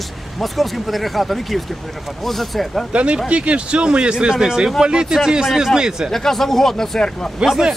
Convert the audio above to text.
Московським патріархатом і Київським патріархатом. От за це, да? Та не тільки в цьому є Він каже, різниця, і в політиці є церква, різниця. Яка завгодна церква. Ви знаєте,